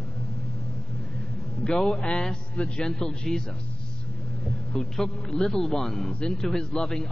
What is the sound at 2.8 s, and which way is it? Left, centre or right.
Speech, centre.